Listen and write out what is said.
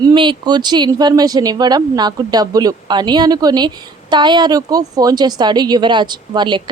మీకు ఇన్ఫర్మేషన్ ఇవ్వడం, నాకు డబ్బులు అని అనుకుని తాయారుకు ఫోన్ చేస్తాడు యువరాజ్. వాళ్ళు.